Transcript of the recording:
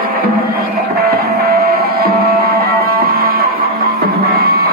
(no speech)